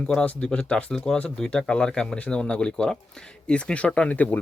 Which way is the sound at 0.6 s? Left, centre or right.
Left.